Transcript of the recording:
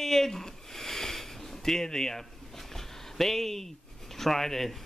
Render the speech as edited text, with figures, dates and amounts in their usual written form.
They tried to.